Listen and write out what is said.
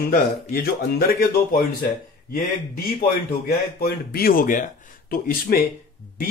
अंदर ये जो अंदर के दो पॉइंट्स है, ये एक डी पॉइंट हो गया, एक पॉइंट बी हो गया, तो इसमें डी।